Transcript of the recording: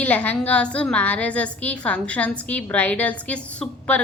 ఈ లెహంగాస్ మ్యారేజెస్కి, ఫంక్షన్స్కి, బ్రైడల్స్కి సూపర్.